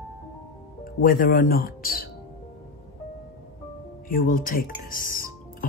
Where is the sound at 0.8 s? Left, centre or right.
Left.